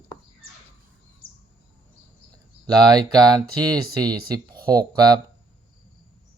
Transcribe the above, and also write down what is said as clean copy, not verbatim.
รายการที่46ครับ